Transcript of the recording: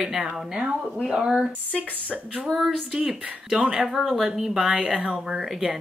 Now we are 6 drawers deep. Don't ever let me buy a Helmer again.